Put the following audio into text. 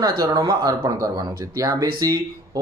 ચરણોમાં અર્પણ કરવાનું છે. ત્યાં બેસી.